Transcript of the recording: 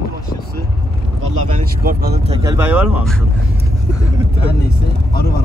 Başısı. Vallahi ben hiç korkmadım. Tekel bay var mı abi? Her neyse, arı var.